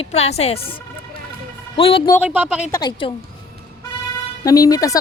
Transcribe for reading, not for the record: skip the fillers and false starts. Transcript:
Process. Uy, wag mo ako ipapakita kay Chong. Namimitas.